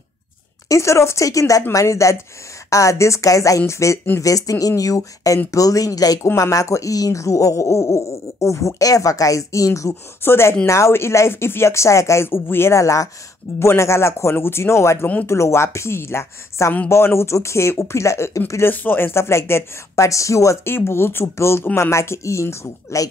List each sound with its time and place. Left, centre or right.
0.7 s a woman's voice: left
18.7 s a woman's voice: left
20.7 s a woman's voice: left